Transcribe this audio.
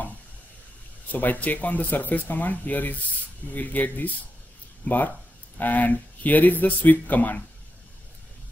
So by check on the surface command, here is you will get this bar, and here is the sweep command.